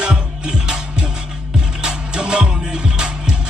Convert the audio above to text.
Come on in.